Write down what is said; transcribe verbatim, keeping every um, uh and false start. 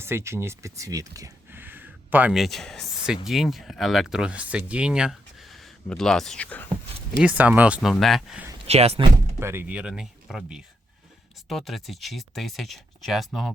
Насиченість підсвітки. Пам'ять сидінь, електросидіння, будь ласочка. І саме основне, чесний перевірений пробіг. сто тридцять шість тисяч чесного.